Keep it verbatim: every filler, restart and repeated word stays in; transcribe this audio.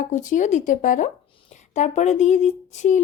কুচিও দিতে পারো। তারপরে দিয়ে দিচ্ছি।